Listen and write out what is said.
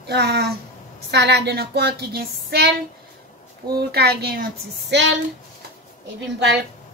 Sa ladan ankò ki gen sèl, pou l ka gen yon ti sèl. Epi m pral.